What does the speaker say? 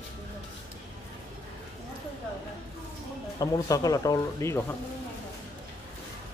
Tao muốn tao có là trâu đi rồi hả?